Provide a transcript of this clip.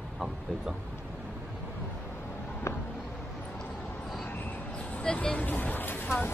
好，可以走。这间好。